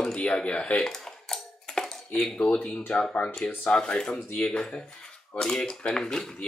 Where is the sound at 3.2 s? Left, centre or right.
Left.